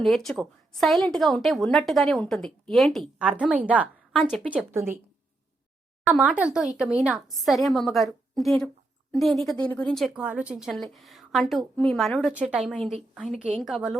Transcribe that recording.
నేర్చుకో, సైలెంట్గా ఉంటే ఉన్నట్టుగానే ఉంటుంది, ఏంటి అర్థమైందా అని చెప్పి చెప్తుంది. ఆ మాటలతో ఇక మీనా, సరే అమ్మమ్మగారు, నేనిక దీని గురించి ఎక్కువ ఆలోచించనులే అంటూ మీ మనవడు వచ్చే టైం అయింది, ఆయనకి ఏం కావాలో.